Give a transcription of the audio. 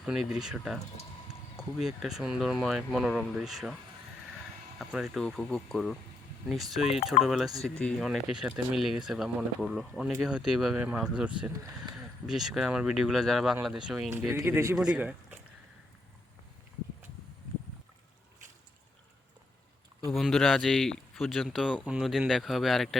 এই দৃশ্যটা খুবই একটা সুন্দরময় মনোরম দৃশ্য, আপনারা একটু উপভোগ করুন। নিশ্চয়ই ছোটবেলার স্মৃতি অনেকের সাথে মিলে গেছে বা মনে পড়লো। অনেকে হয়তো এইভাবে মাছ ধরছেন, বিশেষ করে আমার ভিডিওগুলো যারা বাংলাদেশ ও ইন্ডিয়া থেকে দেশি। তো বন্ধুরা, আজ এই পর্যন্ত, অন্যদিন দেখা হবে আরেকটা।